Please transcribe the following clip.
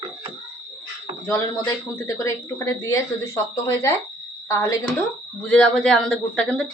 জলের মধ্যে খুন্তিতে করে একটুখানি দিয়ে যদি শক্ত হয়ে যায় তাহলে কিন্তু বুঝে যাবো যে আমাদের গুড়টা কিন্তু।